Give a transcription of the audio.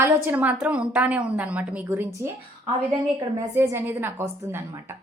ఆలోచన మాత్రం ఉంటానే ఉందన్నమాట మీ గురించి. ఆ విధంగా ఇక్కడ మెసేజ్ అనేది నాకు వస్తుందన్నమాట.